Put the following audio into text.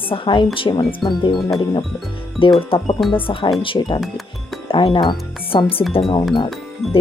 సహాయం చేయమని మన దేవుణ్ణి అడిగినప్పుడు దేవుడు తప్పకుండా సహాయం చేయడానికి ఆయన సంసిద్ధంగా ఉన్నాడు.